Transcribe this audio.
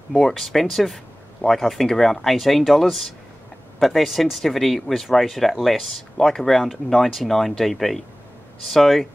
more expensive, like I think around $18, but their sensitivity was rated at less, like around 99 dB. So